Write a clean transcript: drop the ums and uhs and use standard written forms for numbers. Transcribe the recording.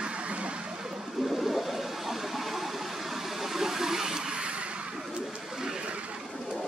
(no speech)